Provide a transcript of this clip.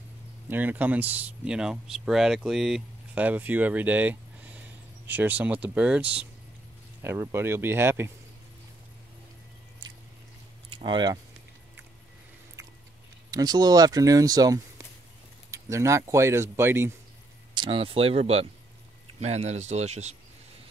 They're going to come in, you know, sporadically. If I have a few every day, share some with the birds, everybody will be happy. Oh yeah. It's a little afternoon, so they're not quite as bitey on the flavor, but man, that is delicious.